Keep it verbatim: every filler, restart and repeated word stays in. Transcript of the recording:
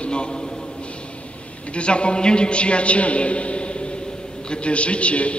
Gdy zapomnieli przyjaciele, gdy życie.